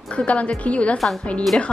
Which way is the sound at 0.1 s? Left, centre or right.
Left.